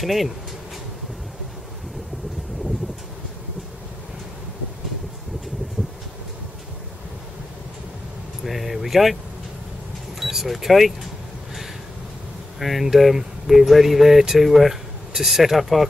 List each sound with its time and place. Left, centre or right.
0.0 s speech: centre
5.8 s a sound: centre
8.5 s speech: centre
10.2 s speech: centre
12.5 s speech: centre